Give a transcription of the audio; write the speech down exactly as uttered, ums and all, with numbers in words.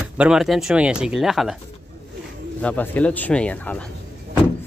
Bir marta ham tushmagan shekilli hali. Zapaskalar tushmagan hali.